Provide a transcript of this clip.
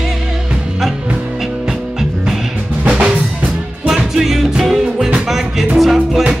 What do you do when my guitar plays?